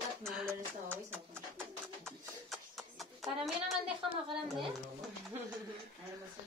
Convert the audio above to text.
Para mí una bandeja más grande, ¿eh?